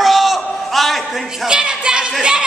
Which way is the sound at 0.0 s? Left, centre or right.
Centre.